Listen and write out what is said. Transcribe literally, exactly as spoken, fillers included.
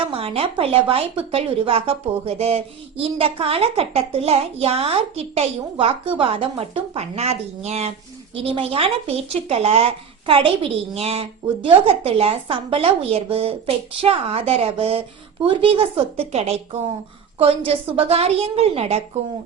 பல வாய்ப்புகள் உருவாக போகுது. இந்த காலகட்டத்துல யார்கிட்டையும் வாக்குவாதம் மட்டும் பண்ணாதீங்க. இனிமையான பேச்சுக்களை கடைபிடிங்க. உத்தியோகத்துல சம்பள உயர்வு, பெற்ற ஆதரவு, பூர்வீக சொத்து கிடைக்கும். கொஞ்சம் சுபகாரியங்கள் நடக்கும்.